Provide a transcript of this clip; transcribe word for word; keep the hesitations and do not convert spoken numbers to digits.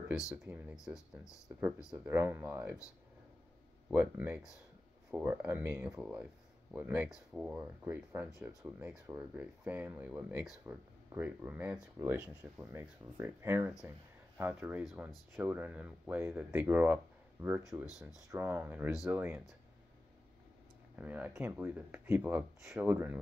Purpose of human existence, the purpose of their own lives, what makes for a meaningful life, what makes for great friendships, what makes for a great family, what makes for great romantic relationship, what makes for great parenting, how to raise one's children in a way that they grow up virtuous and strong and resilient. I mean, I can't believe that people have children.